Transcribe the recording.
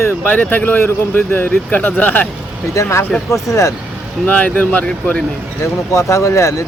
বাইরে থাকলেও এরকম ঈদ কাটা যায়। ঈদের মার্কেট করছিলেন? না, এদের মার্কেট করি নাই। এটা কোনো কথা বললেন?